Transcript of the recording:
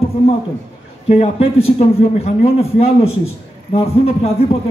Αποθεμάτων και η απαίτηση των βιομηχανιών εφιάλωσης να αρθούν οποιαδήποτε.